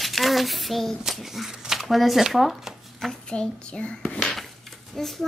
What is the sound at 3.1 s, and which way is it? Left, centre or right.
A child's voice, centre.